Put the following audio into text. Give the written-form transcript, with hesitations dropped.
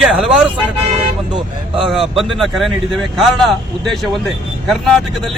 ಹಲವಾರು ಸಂಘಟನೆಗಳು ಈ ಒಂದು ಬಂದನ್ನ ಕರೆ ನೀಡಿದ್ದೇವೆ. ಕಾರಣ ಉದ್ದೇಶ ಒಂದೇ, ಕರ್ನಾಟಕದಲ್ಲಿ.